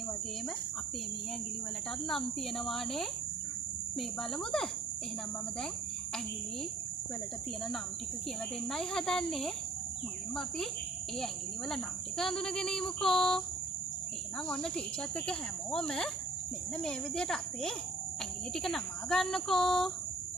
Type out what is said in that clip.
වගේම අපේ මේ ඇඟිලි වලටත් නම් තියෙනවානේ. මේ බලමුද? එහෙනම් මම දැන් ඇඟිලි වලට තියෙන නම් ටික කියලා දෙන්නයි හදන්නේ. මුලින්ම අපි ඒ ඇඟිලි වල නම් ටික අඳුනගෙන ඉමුකෝ. එහෙනම් ඔන්න ටීචර්ත් එක්ක හැමෝම මෙන්න මේ විදිහට අතේ ඇඟිලි ටික නමා ගන්නකෝ.